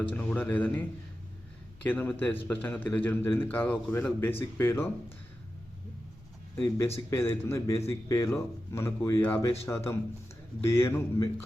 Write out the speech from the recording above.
ఆలోచన కూడా లేదని కేంద్రం అయితే స్పష్టంగా తెలియజేయడం జరిగింది. కాగా ఒకవేళ బేసిక్ పేలో, ఈ బేసిక్ పే ఏదైతుందో, ఈ బేసిక్ పేలో మనకు 50% డిఏను.